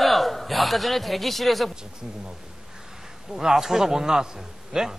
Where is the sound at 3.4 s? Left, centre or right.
Centre.